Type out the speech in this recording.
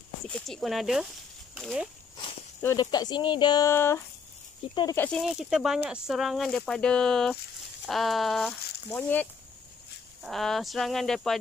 Si kecil pun ada. Okay. So dekat sini kita banyak serangan daripada monyet, serangan daripada.